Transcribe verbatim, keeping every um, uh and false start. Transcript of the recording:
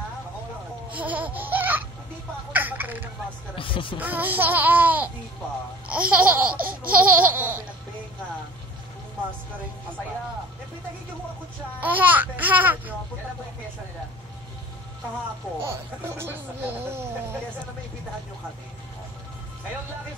Bacolod. Hindi pa ako nakatry ng MassKara Festival. Hindi pa. Pag sinulog na ako, pinagbenga. Yung maskara hindi pa. Masaya. Imbitahin niyo ho ako dyan. Sa festival niyo. Punta Kailan ba yung piyesta nila? Kahapon. Kesa na maimbitahan niyo kami. Ngayon, Lucky.